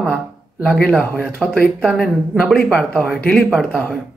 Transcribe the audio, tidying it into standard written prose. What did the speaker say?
લાગેલા હોય અથવા તો એકતાને નબળી પાડતા હોય, ઢીલી પાડતા હોય.